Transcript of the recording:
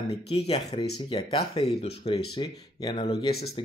Ιδανική για χρήση, για κάθε είδους χρήση, οι αναλογίες στην